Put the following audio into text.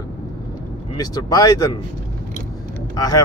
Mr. Biden, I have.